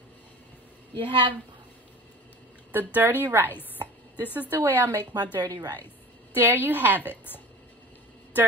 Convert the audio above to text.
You have the dirty rice. This is the way I make my dirty rice. There you have it.